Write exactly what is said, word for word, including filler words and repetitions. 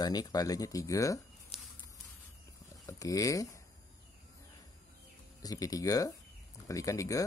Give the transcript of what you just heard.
Ni kepalanya tiga. Okey. C P tiga. Kepala ikan tiga.